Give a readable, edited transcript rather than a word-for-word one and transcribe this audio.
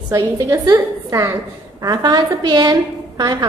所以这个是3，把它放在这边，放在旁。